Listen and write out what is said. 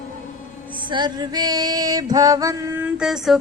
ಸರ್ವೇ ಭವಂತು.